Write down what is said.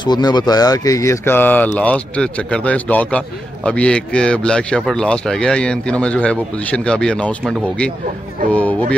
सूद ने बताया कि ये इसका लास्ट चक्कर था इस डॉग का। अब ये एक black shepherd last आ गया। ये इन तीनों में जो है वो पोजीशन का भी अनाउंसमेंट होगी, तो वो भी।